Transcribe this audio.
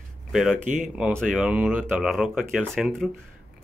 Pero aquí vamos a llevar un muro de tabla roca aquí al centro.